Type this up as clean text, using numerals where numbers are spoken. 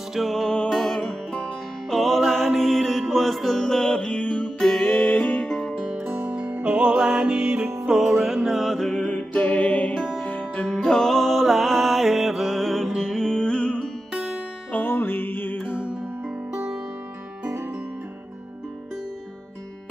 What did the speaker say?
Store. All I needed was the love you gave. All I needed for another day. And all I ever knew, only you.